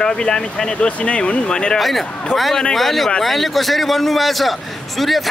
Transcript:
रवि लामिछाने दोषी नै हुन् भनेर होइन, उहाँले कसरी भन्नुभएछ? सूर्य।